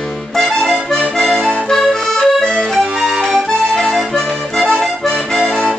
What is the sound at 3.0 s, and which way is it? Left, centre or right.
Music, centre.